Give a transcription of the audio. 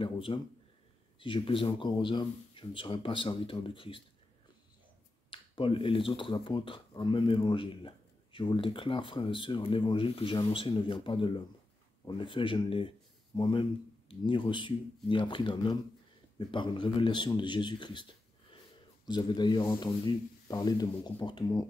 Aux hommes. Si je plaisais encore aux hommes, je ne serais pas serviteur de Christ. Paul et les autres apôtres, un même évangile. Je vous le déclare, frères et sœurs, l'évangile que j'ai annoncé ne vient pas de l'homme. En effet, je ne l'ai moi-même ni reçu, ni appris d'un homme, mais par une révélation de Jésus-Christ. Vous avez d'ailleurs entendu parler de mon comportement.